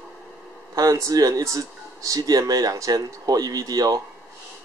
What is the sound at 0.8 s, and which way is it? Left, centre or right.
Speech, right.